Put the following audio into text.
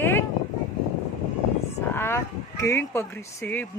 Sa aking pag-receive.